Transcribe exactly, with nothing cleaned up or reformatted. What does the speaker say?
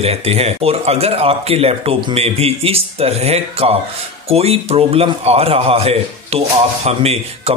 रहते हैं। और अगर आपके लैपटॉप में भी इस तरह का कोई प्रॉब्लम आ रहा है तो आप हमें।